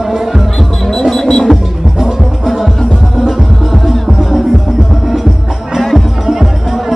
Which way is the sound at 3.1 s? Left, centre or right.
Centre.